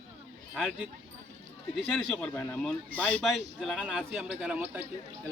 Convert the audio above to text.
হার জিত রিসারিসি করবে না, মন বাই বাই যেলাখান আছি আমরা গ্রামত থাকি।